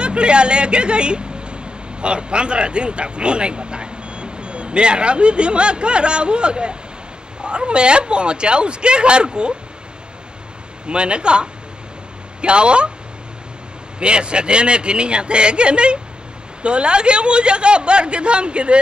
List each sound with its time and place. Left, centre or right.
0.0 s speech: right
10.9 s speech: right
13.9 s speech: right